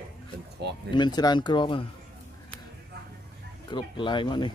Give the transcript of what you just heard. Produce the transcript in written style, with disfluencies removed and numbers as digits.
មានគ្រាប់ មានច្រើនគ្រាប់គ្រប់កន្លែងមកនេះ។